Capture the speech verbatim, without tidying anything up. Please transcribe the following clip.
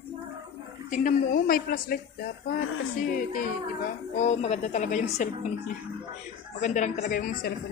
Tingnan mo, oh, may flashlight dapat kasi, di, di ba? Oh, maganda talaga yung cellphone niya. Maganda lang talaga yung cellphone.